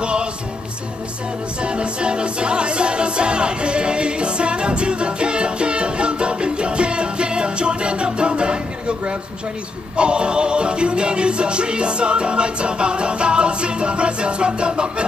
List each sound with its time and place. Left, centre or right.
0.0 s music: right
1.6 s music: right